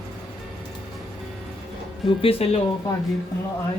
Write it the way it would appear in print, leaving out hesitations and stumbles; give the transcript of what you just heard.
UPS എല്ലാം ഓഫാക്കി നമ്മൾ.